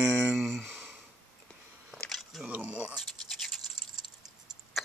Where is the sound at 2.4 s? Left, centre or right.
Right.